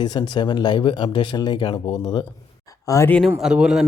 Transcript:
Season 7 live അപ്ഡേഷനിലേക്കാണ് പോകുന്നത്. ആര്യനും അതുപോലെ തന്നെ.